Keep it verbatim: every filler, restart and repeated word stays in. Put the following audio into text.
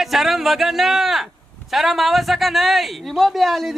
શરમ વગર ના શરમ આવે છે કે નહીં? ઈમો બે આલી.